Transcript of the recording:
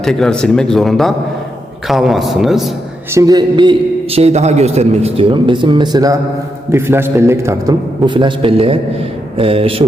Tekrar silmek zorunda kalmazsınız. Şimdi bir şey daha göstermek istiyorum. Bizim mesela bir flash bellek taktım. Bu flash belleğe